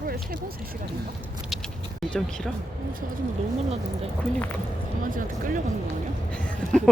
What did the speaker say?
하루에 3번 3시간인가? 좀 길어? 저 아줌마 너무 말랐는데. 그니까. 강아지한테 끌려가는 거 아니야?